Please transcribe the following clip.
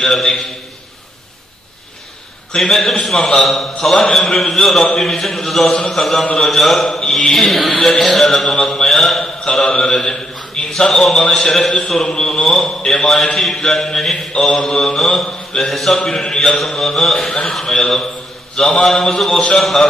Derdik. Kıymetli Müslümanlar, kalan ömrümüzü Rabbimizin rızasını kazandıracak iyi, güzel işlerle donatmaya karar verelim. İnsan olmanın şerefli sorumluluğunu, emaneti yüklenmenin ağırlığını ve hesap gününün yakınlığını unutmayalım. Zamanımızı boşa